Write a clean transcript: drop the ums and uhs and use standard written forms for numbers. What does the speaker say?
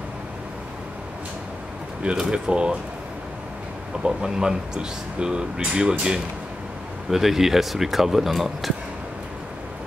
We have to wait for about 1 month to review again whether he has recovered or not.